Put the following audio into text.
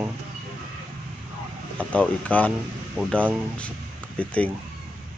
Atau ikan, udang, kepiting.